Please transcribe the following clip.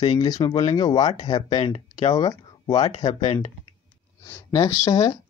तो इंग्लिश में बोलेंगे what happened. क्या होगा? What happened. Next है।